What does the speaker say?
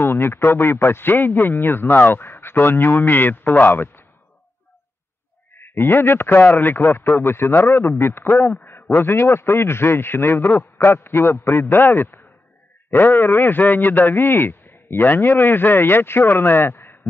Никто бы и по сей день не знал, что он не умеет плавать. Едет карлик в автобусе, народу битком, возле него стоит женщина, и вдруг как его придавит. «Эй, рыжая, не дави! Я не рыжая, я черная.